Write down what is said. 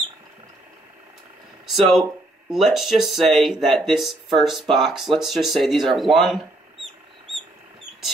So let's just say that this first box, let's just say these are 1,